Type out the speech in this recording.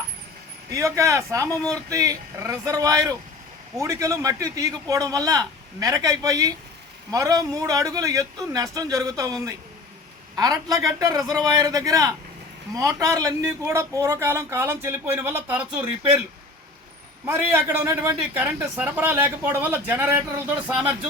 ఈ యొక్క సాంబమూర్తి రిజర్వాయరు పూడికలు మట్టి తీగిపోవడం వల్ల మెరకైపోయి మరో 3 అడుగులు ఎత్తు నష్టం జరుగుతూ ఉంది. అరట్లగడ్డ రిజర్వాయర్ దగ్గర మోటార్లన్నీ కూడా పూర్వకాలం కాలం చెల్లిపోయిన వల్ల తరచూ రిపేర్లు, మరి అక్కడ ఉన్నటువంటి కరెంటు సరఫరా లేకపోవడం వల్ల జనరేటర్లతో సామర్థ్యం.